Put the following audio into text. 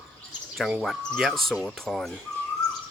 จังหวัดยโสธร